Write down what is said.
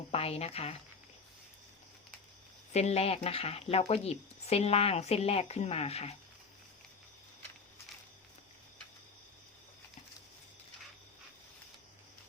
ไปนะคะ เส้นแรกนะคะแล้วก็หยิบเส้นล่างเส้นแรกขึ้นมาค่ะ